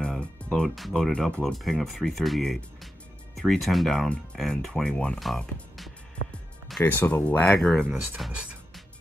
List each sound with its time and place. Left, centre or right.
0.2 s music: centre
0.7 s speech: centre
5.2 s speech: centre
6.8 s speech: left
8.2 s speech: centre